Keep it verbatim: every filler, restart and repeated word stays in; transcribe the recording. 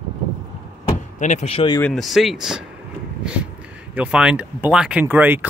Then if I show you in the seats, you'll find black and grey.